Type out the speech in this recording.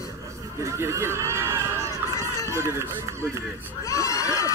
Get it, get it, get it. Look at this. Look at this.